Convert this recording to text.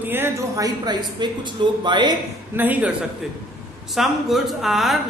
हैं जो high price पे कुछ लोग बाय नहीं कर सकते। Some goods are